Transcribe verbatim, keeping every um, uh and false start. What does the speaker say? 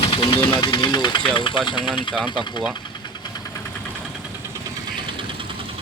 కుందు నది నీళ్ళు వచ్చే అవకాశం కానీ చాలా తక్కువ.